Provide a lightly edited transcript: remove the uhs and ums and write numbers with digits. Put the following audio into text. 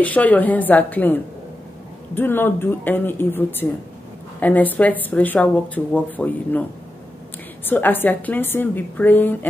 Make sure your hands are clean. Do not do any evil thing and expect spiritual work to work for you. No. So as you are cleansing, be praying.